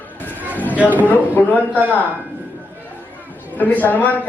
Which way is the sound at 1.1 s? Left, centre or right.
Left.